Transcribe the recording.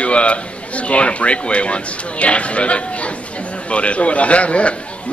Scoring a breakaway once. That's about it. Is that it?